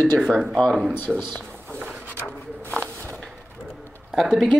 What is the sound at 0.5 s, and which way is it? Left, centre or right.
Speech, centre.